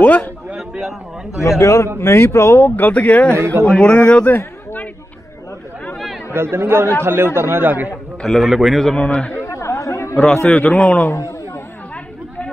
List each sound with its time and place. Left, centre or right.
0.0 s a man's voice: left
0.6 s a sound: centre
1.6 s a man's voice: left
2.0 s speech: left
2.7 s a man's voice: left
6.3 s speech: right
8.2 s a man's voice: centre
8.5 s a man's voice: centre
8.8 s a man's voice: centre
9.4 s chatter: left
10.1 s a man's voice: centre
10.4 s a man's voice: left
11.1 s a sound: left